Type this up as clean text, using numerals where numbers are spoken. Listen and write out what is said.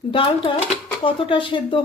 ডালটা কতটা সেদ্ধ।